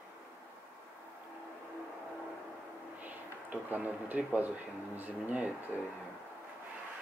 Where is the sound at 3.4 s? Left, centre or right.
Right.